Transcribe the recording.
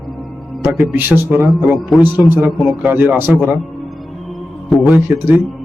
তাকে বিশ্বাস করা এবং পরিশ্রম ছাড়া কোনো কাজের আশা করা, উভয় ক্ষেত্রেই।